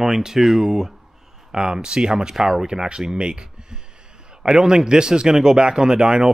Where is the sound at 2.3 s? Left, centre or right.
Centre.